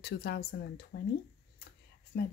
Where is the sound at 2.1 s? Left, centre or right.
Left.